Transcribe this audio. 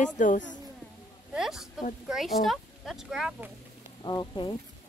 Is those? This? The gray stuff? That's gravel. Okay.